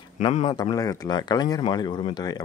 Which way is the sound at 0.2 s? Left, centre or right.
Left.